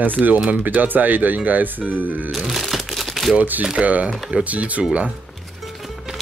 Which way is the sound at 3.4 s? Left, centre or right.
Right.